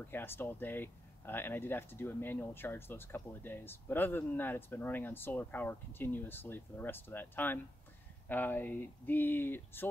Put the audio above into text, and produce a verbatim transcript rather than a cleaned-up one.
Overcast all day, uh, and I did have to do a manual charge those couple of days. But other than that, it's been running on solar power continuously for the rest of that time. Uh, the solar